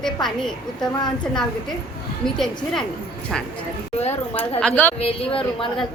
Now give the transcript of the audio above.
ते पाणी, उत्तमांचं नाव घेते, मी त्यांची राणी. छान छान. रुमाल घालते, वेलीवर रुमाल घालते.